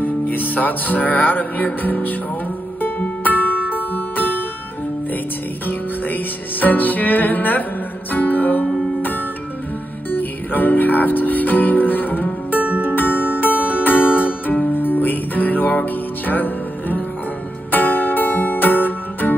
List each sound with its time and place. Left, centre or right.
0.0 s music: left
5.7 s music: left